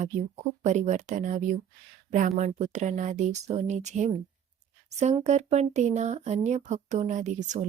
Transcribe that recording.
આવ્યું, ખૂબ પરિવર્તન આવ્યું. બ્રાહ્મણ પુત્રના દિવસોની જેમ શંકર પણ તેના અન્ય ભક્તોના દિવસો.